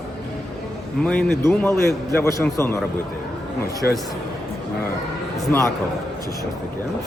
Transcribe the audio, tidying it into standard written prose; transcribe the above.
Ми не думали для Вашингтону робити, ну, щось знакове чи щось таке. Ну,